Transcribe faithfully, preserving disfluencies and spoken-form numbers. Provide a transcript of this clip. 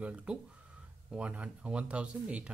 Equal to one thousand eight.